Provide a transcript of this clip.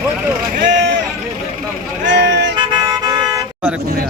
পারে কোনো।